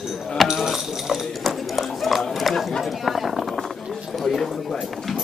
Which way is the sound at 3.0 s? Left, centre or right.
Centre.